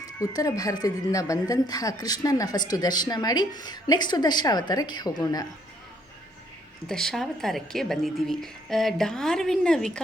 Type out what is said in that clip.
ಉತ್ತರ ಭಾರತದಿಂದ ಬಂದಂತಹ ಕೃಷ್ಣನ ಫಸ್ಟು ದರ್ಶನ ಮಾಡಿ ನೆಕ್ಸ್ಟು ದಶಾವತಾರಕ್ಕೆ ಹೋಗೋಣ. ದಶಾವತಾರಕ್ಕೆ ಬಂದಿದ್ದೀವಿ. ಡಾರ್ವಿನ್ನ.